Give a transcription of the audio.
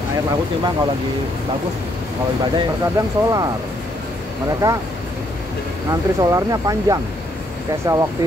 Air lautnya Bang kalau lagi bagus, kalau badai. Terkadang solar. Mereka ngantri solarnya panjang. Kayak saya waktu.